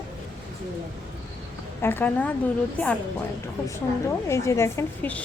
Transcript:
1 আনা 2 রতি 8 পয়েন্ট, খুব সুন্দর। এই যে দেখেন ফিশ।